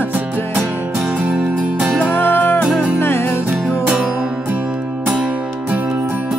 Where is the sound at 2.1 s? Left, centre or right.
Left.